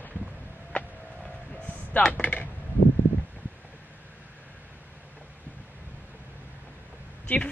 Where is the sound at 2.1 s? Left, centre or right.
Left.